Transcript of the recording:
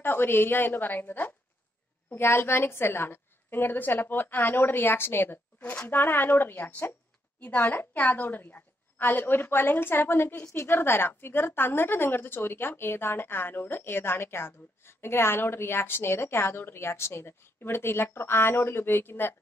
ഒരു ഏരിയ എന്ന് പറയുന്നത് ഗാൽവാനിക് സെല്ലാണ്. നിങ്ങളുടെ ചിലപ്പോൾ ആനോഡ് റിയാക്ഷൻ ഏത്, ഇതാണ് ആനോഡ് റിയാക്ഷൻ, ഇതാണ് കാഥോഡ് റിയാക്ഷൻ. അല്ലെങ്കിൽ ചിലപ്പോൾ നിങ്ങൾക്ക് ഫിഗർ തരാം, ഫിഗർ തന്നിട്ട് നിങ്ങളുടെ ചോദിക്കാം ഏതാണ് ആനോഡ് ഏതാണ് കാഥോഡ്, അല്ലെങ്കിൽ ആനോഡ് റിയാക്ഷൻ ഏത് കാഥോഡ് റിയാക്ഷൻ ഏത്, ഇവിടുത്തെ ആനോഡിൽ ഉപയോഗിക്കുന്ന